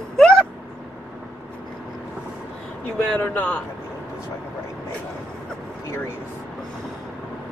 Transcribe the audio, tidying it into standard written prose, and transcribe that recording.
You mad or not? I beat that bitch like right now. Furious.